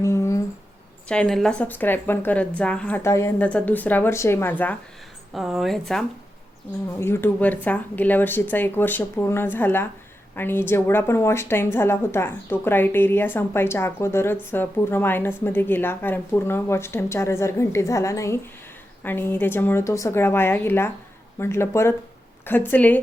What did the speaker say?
आणि चॅनलला सबस्क्राईब पण करत जा. हा आता यंदाचा दुसरा वर्ष आहे माझा ह्याचा यूट्यूबवरचा. गेल्या वर्षीचा एक वर्ष पूर्ण झाला आणि जेवढा पण वॉच टाईम झाला होता तो क्रायटेरिया संपायच्या अगोदरच पूर्ण मायनसमध्ये गेला, कारण पूर्ण वॉच टाईम 4000 घंटे झाला नाही आणि त्याच्यामुळे तो सगळा वाया गेला. म्हटलं परत खचले.